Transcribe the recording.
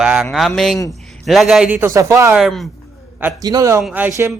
Ang aming lagay dito sa farm at kinulong ay syempre.